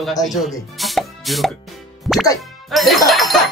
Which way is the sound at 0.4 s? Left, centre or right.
Centre.